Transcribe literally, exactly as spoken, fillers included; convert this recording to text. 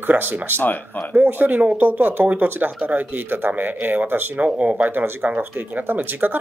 暮らしていました。はいはい、もう一人の弟は遠い土地で働いていたため、えー、私のバイトの時間が不定期なため、実家から